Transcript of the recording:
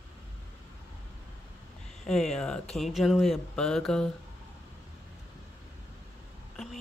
Hey, can you generate a burger? I mean,